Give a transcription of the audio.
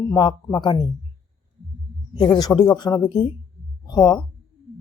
মাকানি। এক্ষেত্রে সঠিক অপশান হবে কি? খ।